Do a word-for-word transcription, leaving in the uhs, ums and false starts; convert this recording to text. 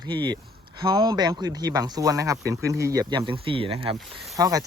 ที่เฮาแบ่งพื้นที่บางส่วนนะครับ เป็นพื้นที่เหยียบย่ำจังซี่นะครับเฮาก็